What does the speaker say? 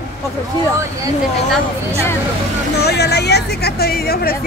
Ofrecida. No, yo a la Jessica estoy ofrecida.